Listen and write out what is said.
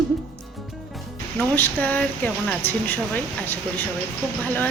নমস্কার, কেমন আছেন সবাই? আশা করি সবাই খুব ভালো।